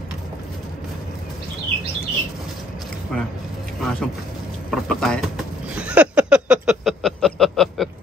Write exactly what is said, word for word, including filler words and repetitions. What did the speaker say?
Nah, langsung perpet aja.